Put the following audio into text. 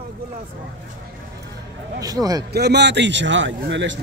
شنو هاد؟ ما عطيش هاي ما لاش.